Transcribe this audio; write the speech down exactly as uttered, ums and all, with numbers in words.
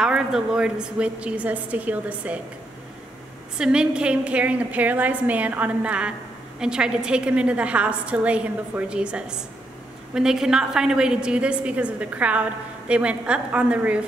Power of the Lord was with Jesus to heal the sick. Some men came carrying a paralyzed man on a mat and tried to take him into the house to lay him before Jesus. When they could not find a way to do this because of the crowd, they went up on the roof.